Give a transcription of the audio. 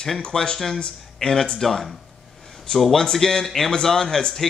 10 questions and it's done. So once again, Amazon has taken